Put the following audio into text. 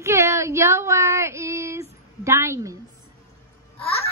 Girl, your word is diamonds.